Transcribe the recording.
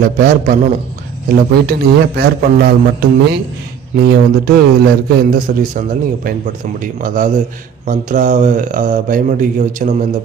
பேர் பண்ணணும். இதில் போயிட்டு நீங்கள் பேர் பண்ணால் மட்டுமே நீங்கள் வந்துட்டு இதில் இருக்க எந்த சர்வீஸாக இருந்தாலும் நீங்கள் பயன்படுத்த முடியும். அதாவது மந்த்ராவை பயோமெட்ரிக்கை வச்சு நம்ம இந்த.